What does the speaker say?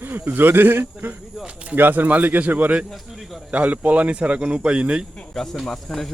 যদি গাছের মালিক এসে পড়ে তাহলে পলানি ছাড়া কোনো উপায়ই নেই। গাছের মাঝখানে এসে।